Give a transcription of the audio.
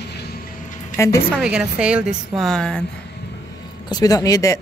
And this one, we're gonna sell this one because we don't need it.